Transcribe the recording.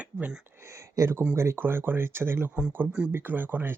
থাকবেন। এরকম গাড়ি ক্রয় করার ইচ্ছা থাকলে ফোন করবেন, বিক্রয় করার।